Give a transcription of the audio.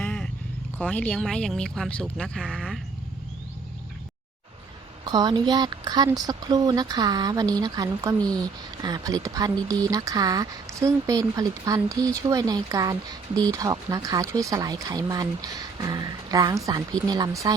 ขอให้เลี้ยงไม้อย่างมีความสุขนะคะ ขออนุญาตขั้นสักครู่นะคะ วันนี้นะคะนุกก็มีผลิตภัณฑ์ดีๆนะคะ ซึ่งเป็นผลิตภัณฑ์ที่ช่วยในการดีท็อกนะคะ ช่วยสลายไขมัน ล้างสารพิษในลำไส้